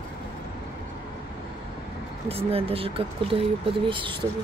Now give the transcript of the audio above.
Не знаю даже, как, куда ее подвесить, чтобы...